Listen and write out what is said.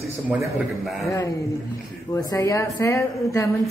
Semuanya berkenan. Ya, ini. Oh, saya udah.